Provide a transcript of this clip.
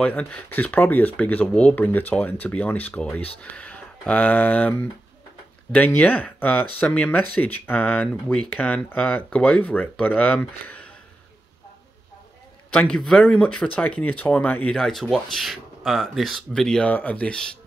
Titan, because it's probably as big as a Warbringer Titan, to be honest, guys. Then yeah, send me a message and we can go over it. But thank you very much for taking your time out of your day to watch this video of this